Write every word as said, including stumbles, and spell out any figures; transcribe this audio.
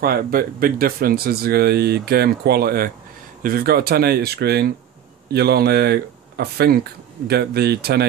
Quite a big, big difference is the game quality. If you've got a ten eighty screen, you'll only, I think, get the ten